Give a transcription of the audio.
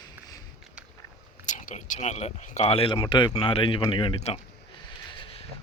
பிரச்சனை இல்லை. காலையில் மட்டும் இப்போ நான் அரேஞ்ச் பண்ணிக்க வேண்டியது தான்.